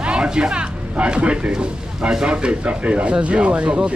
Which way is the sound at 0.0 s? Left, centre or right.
Right.